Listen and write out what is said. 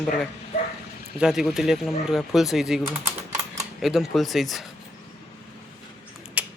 Number गाय, जाती गोतीला एक number गाय, फुल size, एकदम फुल साईज.